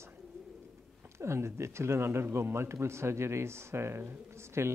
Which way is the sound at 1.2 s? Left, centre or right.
Right.